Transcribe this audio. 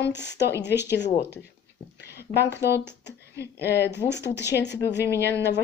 100 i 200 złotych. Banknot 200 tysięcy był wymieniany na